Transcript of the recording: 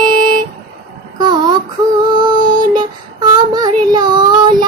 কখন আমার।